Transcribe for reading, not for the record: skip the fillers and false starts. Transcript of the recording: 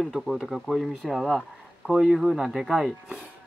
るところとかこういう店屋は、こういう風なでかい。